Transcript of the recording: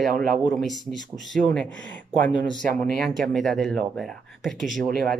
Da un lavoro messo in discussione quando non siamo neanche a metà dell'opera, perché ci voleva.